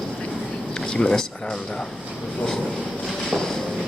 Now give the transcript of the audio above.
Jimenez Aranda.